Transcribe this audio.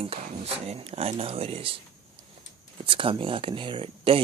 Coming soon. I know it is. It's coming, I can hear it. There.